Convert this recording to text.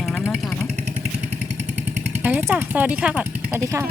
งน้ำเนาะจ้าเนาะ ไปแล้วจ้ะสวัสดีค่ะก่อนสวัสดีค่ะ